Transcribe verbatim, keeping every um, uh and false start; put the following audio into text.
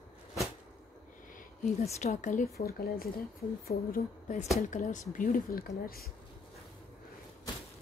ಈಗ ಸ್ಟಾಕಲ್ಲಿ four colours ಇದೆ. Full four pastel colours, beautiful colours.